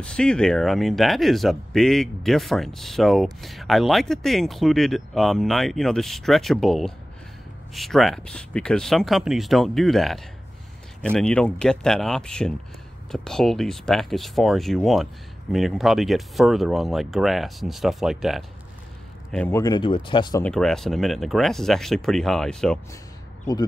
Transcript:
See there, I mean, that is a big difference. So I like that they included, you know, the stretchable straps, because some companies don't do that. And then you don't get that option to pull these back as far as you want. I mean, you can probably get further on like grass and stuff like that. And we're going to do a test on the grass in a minute. And the grass is actually pretty high, so we'll do